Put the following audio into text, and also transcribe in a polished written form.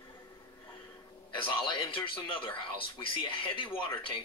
As Ala enters another house, we see a heavy water tank.